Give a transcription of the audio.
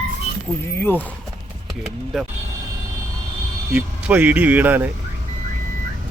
അയ്യോ എന്റെ, ഇപ്പൊ ഇടി വീണാനെ.